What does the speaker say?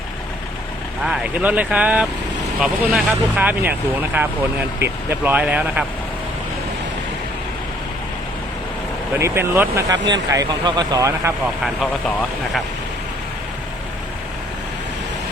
ไปขึ้นรถเลยครับ ขอบพระคุณนะครับลูกค้าเป็นอย่างสูงนะครับ โอนเงินปิดเรียบร้อยแล้วนะครับ ตัวนี้เป็นรถนะครับ เงื่อนไขของธกสนะครับ ออกผ่านธกสนะครับ